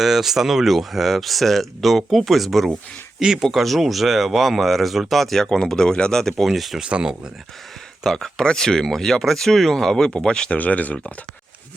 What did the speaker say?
Встановлю все докупи, зберу і покажу вже вам результат, як воно буде виглядати повністю встановлене. Так, працюємо. Я працюю, а ви побачите вже результат.